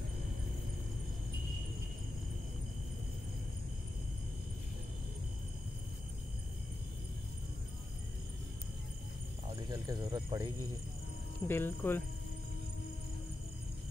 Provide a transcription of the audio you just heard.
आगे चल के ज़रूरत पड़ेगी ही। बिल्कुल।